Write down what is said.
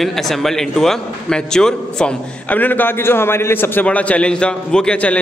Assembled into a mature form. अब इन्होंने कहा कि जो हमारे लिए सबसे बड़ा चैलेंज था वो क्या चैलेंज?